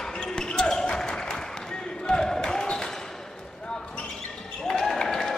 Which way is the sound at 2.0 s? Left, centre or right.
Centre.